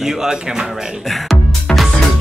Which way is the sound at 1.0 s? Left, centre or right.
Centre.